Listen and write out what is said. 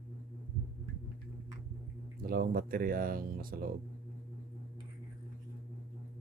Dalawang battery ang nasa loob.